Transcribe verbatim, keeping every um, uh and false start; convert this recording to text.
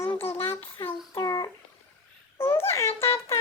Relax ಆಯಿತು. ಹಿಂಗೆ ಆಟ ಆಡ್ತಾ.